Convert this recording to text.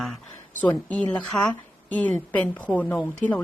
ส่วน il ล่ะคะ il เป็น pronom ที่เรา